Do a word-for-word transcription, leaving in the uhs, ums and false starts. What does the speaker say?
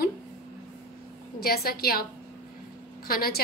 जैसा कि आप खाना चाहें।